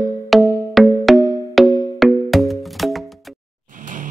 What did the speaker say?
(no speech)